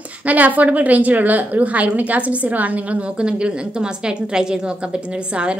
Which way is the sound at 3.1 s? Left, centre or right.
Right.